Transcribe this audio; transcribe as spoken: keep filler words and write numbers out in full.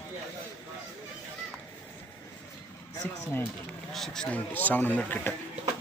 Six ninety. Six ninety, seven hundred கிட்ட.